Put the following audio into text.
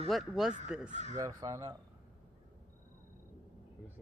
What was this? You gotta find out.